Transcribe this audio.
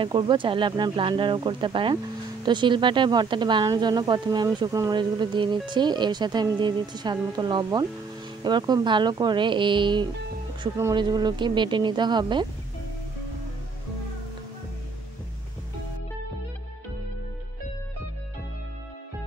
করব, চাইলে আপনার ব্লান্ডারও করতে পারেন। তো শিলপাটায় ভর্তাটি বানানোর জন্য প্রথমে আমি শুকনো মরিচগুলো দিয়ে নিচ্ছি। এর সাথে আমি দিয়ে দিচ্ছি স্বাদ মতো লবণ। এবার খুব ভালো করে এই শুকনো মরিচগুলোকে বেটে নিতে হবে।